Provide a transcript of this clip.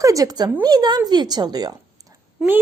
Acıktım. Midem zil çalıyor.